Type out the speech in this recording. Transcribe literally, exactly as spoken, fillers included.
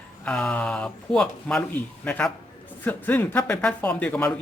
อ่าพวกมารุอินะครับซึ่งซึ่งถ้าเป็นแพลตฟอร์มเดียวกับมารุ